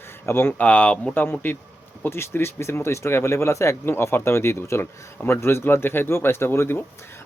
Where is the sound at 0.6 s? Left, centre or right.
Centre.